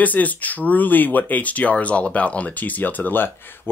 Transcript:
This is truly what HDR is all about on the TCL to the left.